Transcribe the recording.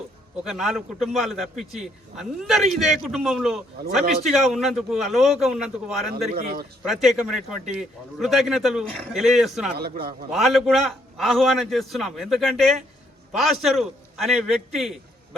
ఒక 4 కుటుంబాలు తప్పించి అందరూ ఇదే కుటుంబంలో సమిష్టిగా ఉన్నందుకు, అలోక ఉన్నందుకు వారందరికీ ప్రత్యేకమైనటువంటి కృతజ్ఞతలు తెలియజేస్తున్నాను. వాళ్ళు కూడా ఆహ్వానం చేస్తున్నాం. ఎందుకంటే పాస్టరు అనే వ్యక్తి.